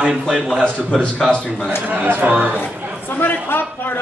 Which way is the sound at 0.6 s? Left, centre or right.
Centre.